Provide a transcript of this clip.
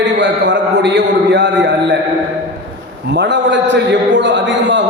வரக்கூடிய ஒரு வியாதி அல்ல. மன உளைச்சல் எப்பொழுது அதிகமாக.